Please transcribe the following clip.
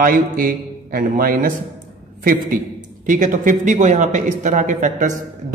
5a and minus 50। ठीक है, तो 50 को यहाँ पे इस तरह के फैक्टर्स